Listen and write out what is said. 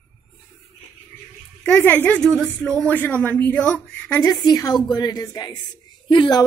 Guys, I'll just do the slow motion of my video and just see how good it is, guys. You love